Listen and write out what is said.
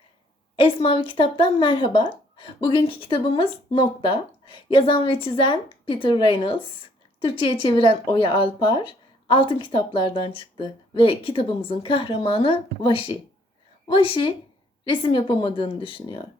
Esmavi Kitap'tan merhaba. Bugünkü kitabımız Nokta. Yazan ve çizen Peter Reynolds. Türkçe'ye çeviren Oya Alpar. Altın Kitaplardan çıktı ve kitabımızın kahramanı Vaşi. Vaşi resim yapamadığını düşünüyor.